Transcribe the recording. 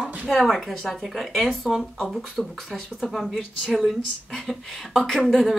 Merhaba arkadaşlar tekrar. En son abuk subuk saçma sapan bir challenge akım.